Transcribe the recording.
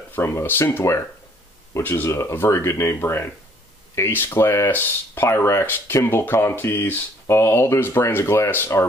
From Synthware, which is a very good name brand. Ace Glass, Pyrex, Kimball Contis, all those brands of glass are